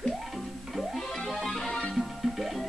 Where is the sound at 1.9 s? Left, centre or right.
Centre.